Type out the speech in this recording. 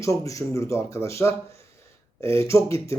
Çok düşündürdü arkadaşlar. Çok gittim.